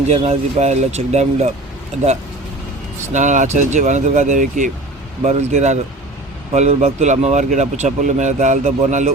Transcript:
నదిపాయలో check డ్యాంలో వద్ద స్నానాలు ఆచరించి వనదుర్గాదేవికి బరులు తీరారు. పలువురు భక్తులు అమ్మవారికి డప్పు చప్పులు, మేళతాళాలతో బోనాలు.